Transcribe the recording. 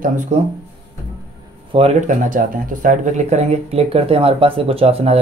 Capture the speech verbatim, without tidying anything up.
तो हम इसको फॉरगेट करना चाहते हैं तो साइड पे क्लिक करेंगे। क्लिक करते हैं हमारे पास से कुछ ऑप्शन आ जाएगा।